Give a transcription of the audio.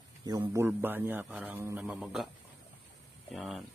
Yung bulba niya parang namamaga. Yan.